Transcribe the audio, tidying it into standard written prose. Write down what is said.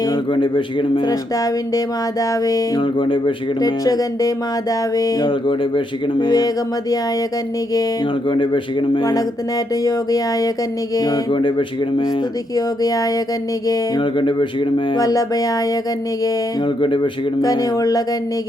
ഞങ്ങൾക്ക് വേണ്ടി അപേക്ഷിക്കണമേ. സ്രഷ്ടാവിന്റെ മാതാവേ, ഞങ്ങൾക്ക് വേണ്ടി അപേക്ഷിക്കണമേ. രക്ഷകന്റെ മാതാവേ, ഞങ്ങൾക്ക് വേണ്ടി അപേക്ഷിക്കണമേ. വിവേകമതിയായ കന്യകേ, ഞങ്ങൾക്ക് വേണ്ടി അപേക്ഷിക്കണമേ. വണക്കത്തിനേറ്റം യോഗിയായ കന്യകേ, ഞങ്ങൾക്ക് വേണ്ടി അപേക്ഷിക്കണമേ. സ്തുതിക്ക് യോഗിയായ കന്യകേ, ഞങ്ങൾക്ക് വേണ്ടി അപേക്ഷിക്കണമേ. വല്ലഭയായ കന്യകേ, ഞങ്ങൾക്ക് വേണ്ടി അപേക്ഷിക്കണമേ. കനിവുള്ള കന്യകേ.